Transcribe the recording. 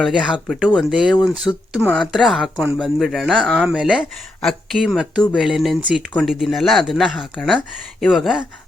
ಒಳಗೆ ಹಾಕ್ಬಿಟ್ಟು ಒಂದೇ ಒಂದು ಸುತ್ತು ಮಾತ್ರ ಹಾಕ್ಕೊಂಡು ಬಂದುಬಿಡೋಣ. ಆಮೇಲೆ ಅಕ್ಕಿ ಮತ್ತು ಬೇಳೆ ನೆನೆಸಿ ಇಟ್ಕೊಂಡಿದ್ದೀನಲ್ಲ, ಅದನ್ನು ಹಾಕೋಣ. ಇವಾಗ.